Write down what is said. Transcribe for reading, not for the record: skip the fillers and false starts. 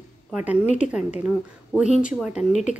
వాటన్నిటికంటేను, ఊహించు వాటన్నిటి.